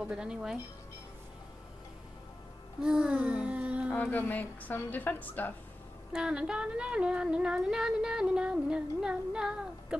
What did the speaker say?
Bit anyway. I'll go make some defense stuff. Go.